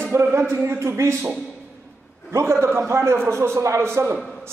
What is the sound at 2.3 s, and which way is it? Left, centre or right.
A man's voice, right.